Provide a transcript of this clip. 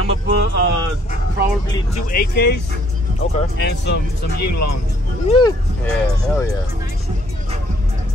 I'm gonna put probably 2 AKs. Okay. And some Yinglongs. Yeah, hell yeah.